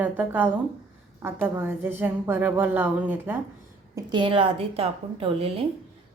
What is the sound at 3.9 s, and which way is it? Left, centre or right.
A woman's voice, right.